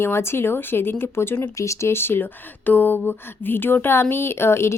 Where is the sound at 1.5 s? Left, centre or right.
Left.